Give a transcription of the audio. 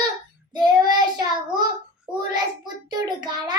దేవేశాకు ఊరస్ పుత్రుడు కాడ.